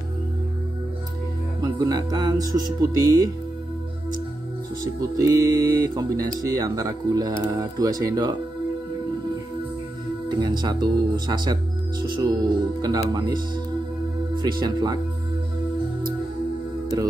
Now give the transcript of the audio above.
Menggunakan susu putih. Susu putih kombinasi antara gula 2 sendok dengan 1 saset susu kental manis Frisian Flag.